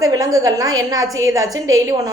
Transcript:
விலங்குகள்லாம் என்ன ஆச்சு ஏதாச்சுன்னு டெய்லி ஒன்று.